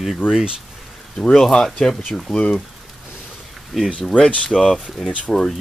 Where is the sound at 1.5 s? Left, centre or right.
Centre.